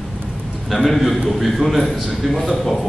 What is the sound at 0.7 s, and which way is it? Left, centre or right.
A man's voice, centre.